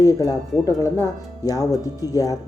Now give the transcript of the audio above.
ಫೋಟೋಗಳನ್ನು ಯಾವ ದಿಕ್ಕಿಗೆ.